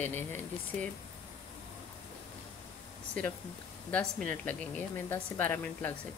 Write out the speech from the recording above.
देने हैं, जिससे सिर्फ 10 मिनट लगेंगे हमें, 10 से 12 मिनट लग सकते।